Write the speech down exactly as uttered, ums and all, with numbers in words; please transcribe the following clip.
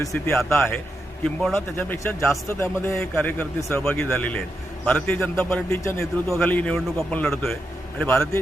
परिस्थिती आता आहे, किंबहुना त्याच्यापेक्षा जास्त त्यामध्ये कार्यकर्ते सहभागी झालेले आहेत. भारतीय जनता पार्टीच्या नेतृत्वाखाली ही निवडणूक आपण लढतोय आणि भारतीय.